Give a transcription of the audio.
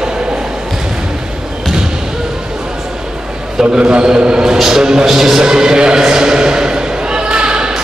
Dogrywamy 14 sekund tej akcji.